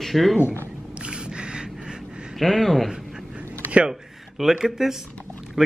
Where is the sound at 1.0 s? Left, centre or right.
Centre.